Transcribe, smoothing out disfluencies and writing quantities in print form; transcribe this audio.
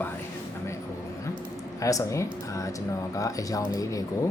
ပါတယ်ဒါပေမဲ့ဟိုနော်အဲဆိုရင်ကျွန်တော်ကအရောင်လေးတွေကို